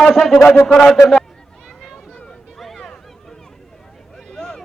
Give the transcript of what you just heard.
যোগাযোগ করার জন্য।